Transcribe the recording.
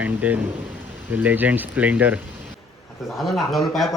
And then legend Splendor. आता झालं ना, हळूहळू पाय.